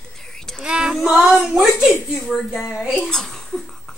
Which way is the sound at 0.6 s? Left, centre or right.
Centre.